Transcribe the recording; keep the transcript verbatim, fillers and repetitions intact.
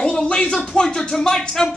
Hold a laser pointer to my temple.